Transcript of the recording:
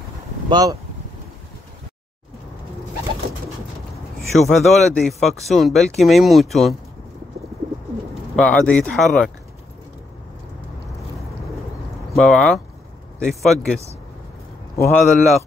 باوع، شوف هذول دي يفكسون بلكي ما يموتون. بعد يتحرك، باوعه دي يفقس. وهذا اللاخ.